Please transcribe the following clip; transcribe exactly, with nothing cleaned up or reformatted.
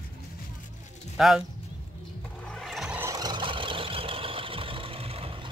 ទៅ។